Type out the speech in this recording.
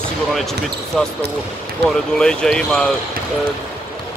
Sigurno neće biti u sastavu, povredu leđa ima.